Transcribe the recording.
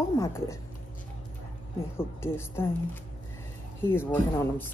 Oh my goodness. Let me hook this thing. He is working on them.